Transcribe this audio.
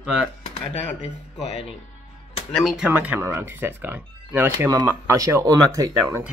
But I doubt it's got any. Let me turn my camera around 2 seconds, guys. Now I'll show all my coats that are on the